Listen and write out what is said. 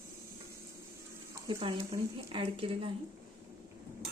हे पाणी आपण इथे ॲड केलेलं आहे.